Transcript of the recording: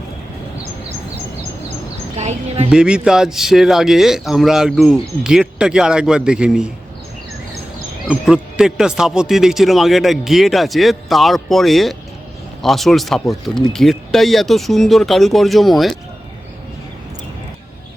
Baby তাজের আগে আমরা একটু গেটটাকে আর একবার দেখে নিই। প্রত্যেকটা স্থাপত্যই দেখছিলাম আগে একটা গেট আছে, তারপরে আসল স্থাপত্য, কিন্তু গেটটাই এত সুন্দর কারুকার্যময়।